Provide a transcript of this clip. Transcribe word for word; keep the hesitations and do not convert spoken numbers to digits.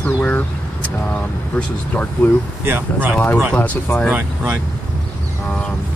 Ware um, versus dark blue. That's Yeah, right, how I would right, classify it. Right, right. Um,